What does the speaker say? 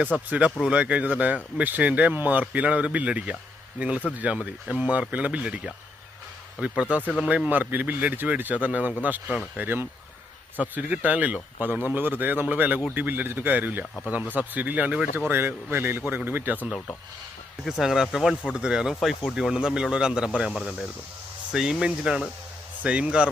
Subsidy approval ആയി കഴിഞ്ഞാൽ തന്നെ മെഷീന്റെ MRPയിലാണ് അവർ ബില്ലടിക്കുക. നിങ്ങൾ ശ്രദ്ധിച്ചാൽ മതി, MRPയിലാണ് ബില്ലടിക്കുക. അപ്പോൾ ഇപ്പോഴത്തെ അവസ്ഥയിൽ നമ്മൾ MRPയിൽ ബില്ലടിച്ച് മേടിച്ചാൽ തന്നെ നമുക്ക് നഷ്ടമാണ്. കാര്യം സബ്സിഡി കിട്ടാനില്ലല്ലോ. അപ്പോൾ അതുകൊണ്ട് നമ്മൾ വെറുതെ നമ്മൾ വില കൂട്ടി ബില്ലടിച്ചിട്ട് കാര്യമില്ല. അപ്പോൾ നമ്മൾ സബ്സിഡി ഇല്ലാണ്ട് മേടിച്ച കുറേ വിലയിൽ കുറേ കൂടി വ്യത്യാസം ഉണ്ടാവും കേട്ടോ. കിസാൻ ക്രാഫ്റ്റ് 143 ആണ് 541-ഉം തമ്മിലുള്ള ഒരു അന്തരം പറയാൻ പറഞ്ഞിട്ടുണ്ടായിരുന്നു. സെയിം എഞ്ചിനാണ്, സെയിം.